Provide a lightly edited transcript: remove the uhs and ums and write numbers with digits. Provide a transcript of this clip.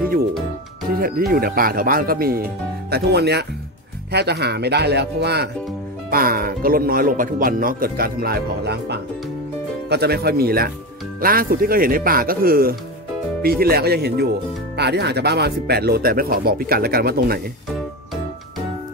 ที่อยู่เนี่ยป่าแถวบ้านก็มี แต่ทุกวันนี้ แทบจะหาไม่ได้แล้ว เพราะว่า ป่าก็ลดน้อยลงไปทุกวันเนาะเกิดการทำลายเผาล้างป่า ก็จะไม่ค่อยมีแล้ว ล่าสุดที่เคยเห็นในป่าก็คือ ปีที่แล้วก็ยังเห็นอยู่ ป่าที่ห่างจากบ้านประมาณ18 โลแต่ไม่ขอบอกพิกัดแล้วกันว่าตรงไหน